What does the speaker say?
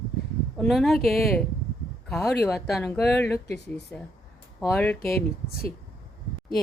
은은하게 가을이 왔다는 걸 느낄 수 있어요. 벌개미취. 예,